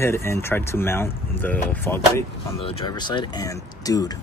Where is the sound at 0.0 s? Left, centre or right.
Centre.